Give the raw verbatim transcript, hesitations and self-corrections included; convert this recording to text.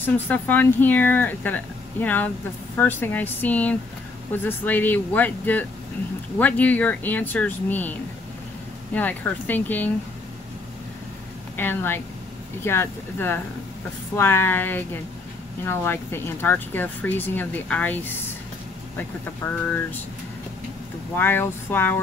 Some stuff on here that, you know, the first thing I seen was this lady, what do, what do your answers mean? You know, like her thinking, and like you got the, the flag, and you know, like the Antarctica freezing of the ice, like with the birds, the wildflowers.